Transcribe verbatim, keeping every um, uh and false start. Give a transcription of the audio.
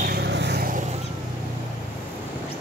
(no speech)